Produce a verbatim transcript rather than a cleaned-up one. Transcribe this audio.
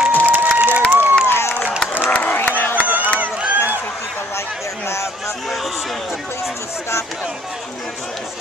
There's a loud, you know, all the country people like their loud mufflers. The police just stopped them.